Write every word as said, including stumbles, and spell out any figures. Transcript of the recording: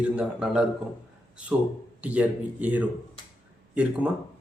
இருந்தால் நல்லாயிருக்கும். So TRP ஏறும். இருக்குமா?